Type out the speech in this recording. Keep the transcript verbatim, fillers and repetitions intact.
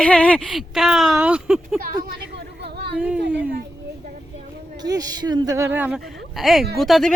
Cow. মানে গরু বাবা, আমি চলে যাই এই জায়গাতে আমার। কি সুন্দর। আমরা এই গুতা দিবে।